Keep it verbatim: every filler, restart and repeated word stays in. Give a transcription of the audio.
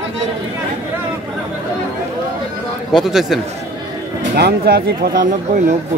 কত চাইছেন? দাম চাচ্ছি পঁচানব্বই নব্বই।